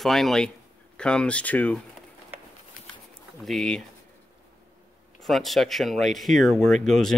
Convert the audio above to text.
Finally comes to the front section right here where it goes